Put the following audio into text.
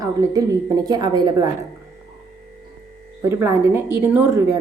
ഔട്ട്ലെറ്റിൽ വിൽപ്പനയ്ക്ക് അവൈലബിൾ ആണ്. ഒരു പ്ലാന്റിന് 200 രൂപയാണ്.